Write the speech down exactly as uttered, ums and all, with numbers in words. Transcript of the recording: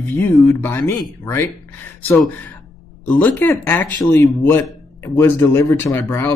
Viewed by me, right? So look at actually what was delivered to my browser.